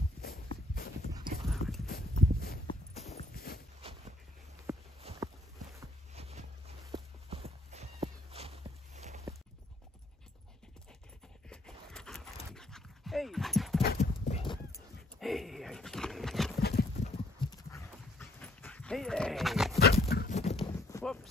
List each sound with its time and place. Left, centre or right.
0.2 s walk: left
1.5 s clip-clop: centre
1.9 s walk: left
3.8 s a sound: centre
6.9 s horse: centre
11.4 s a sound: centre
12.4 s dog: centre
13.8 s dog: centre
15.1 s horse: centre
16.6 s horse: left
17.4 s dog: centre
19.8 s dog: left
21.0 s clip-clop: centre